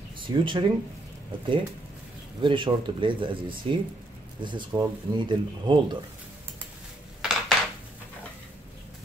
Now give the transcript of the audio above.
Suturing, okay, very short blades as you see. This is called needle holder.